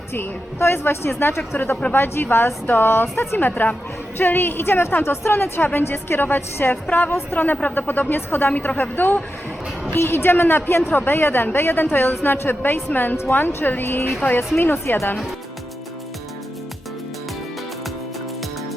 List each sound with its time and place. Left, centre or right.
0.1 s a woman's voice: left
1.4 s speech: left
7.1 s a woman's voice: left
7.3 s speech: left